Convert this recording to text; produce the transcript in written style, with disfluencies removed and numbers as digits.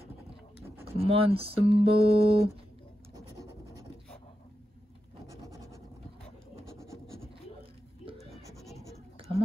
Come on, Simba. Come